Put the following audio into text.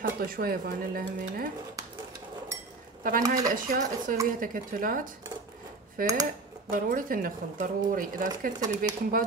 نحط شوية فانيلا همينه. طبعا هاي الأشياء تصير فيها تكتلات، فضروري النخل، ضروري إذا تكتل ال baking powder.